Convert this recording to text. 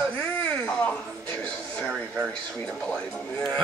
She was very, very sweet and polite.